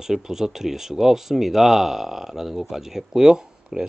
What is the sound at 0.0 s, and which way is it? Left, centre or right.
Speech, centre.